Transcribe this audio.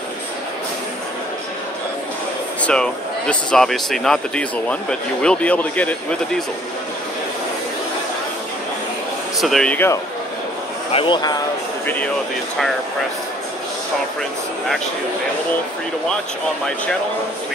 So this is obviously not the diesel one, but you will be able to get it with a diesel. So there you go. I will have the video of the entire press conference actually available for you to watch on my channel.